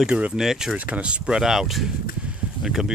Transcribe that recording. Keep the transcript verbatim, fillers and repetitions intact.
Rigor of nature is kind of spread out and can be.